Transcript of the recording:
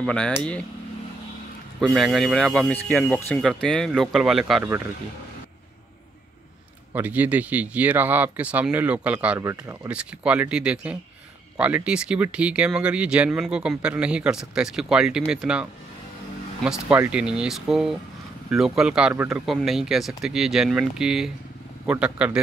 बनाया, ये कोई महंगा नहीं बनाया। अब हम इसकी अनबॉक्सिंग करते हैं लोकल वाले कार्बोरेटर की। और ये देखिए, ये रहा आपके सामने लोकल कार्बोरेटर। और इसकी क्वालिटी देखें, क्वालिटी इसकी भी ठीक है, मगर ये जेन्युइन को कंपेयर नहीं कर सकता। इसकी क्वालिटी में इतना मस्त क्वालिटी नहीं है। इसको लोकल कार्बोरेटर को हम नहीं कह सकते कि ये जेन्युइन की को टक्कर दे।